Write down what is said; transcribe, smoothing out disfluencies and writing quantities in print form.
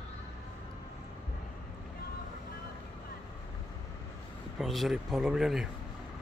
Prozori polomljeni.